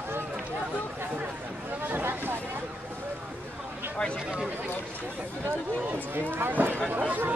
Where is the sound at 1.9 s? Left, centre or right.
Right.